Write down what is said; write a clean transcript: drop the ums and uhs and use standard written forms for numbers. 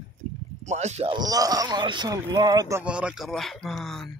ما شاء الله ما شاء الله تبارك الرحمن.